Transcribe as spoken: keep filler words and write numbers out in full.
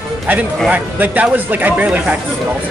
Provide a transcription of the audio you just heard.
I didn't practice. Like, that was, like, I barely practiced at all.